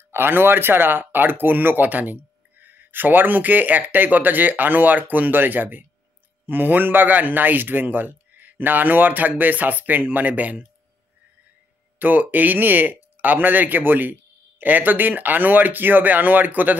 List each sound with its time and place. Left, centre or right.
0.1 s speech: right
12.0 s speech: right